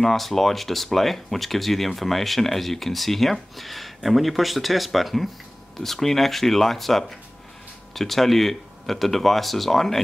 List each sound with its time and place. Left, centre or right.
0.0 s speech: centre